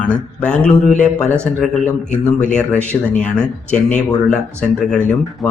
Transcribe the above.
ബാംഗ്ലൂരുവിലെ പല സെന്ററുകളിലും ഇന്നും വലിയ റഷ് തന്നെയാണ്. ചെന്നൈ പോലുള്ള സെന്ററുകളിലും.